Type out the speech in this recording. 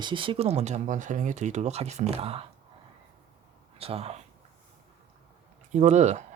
식으로 먼저 한번 설명해 드리도록 하겠습니다. 자, 이거를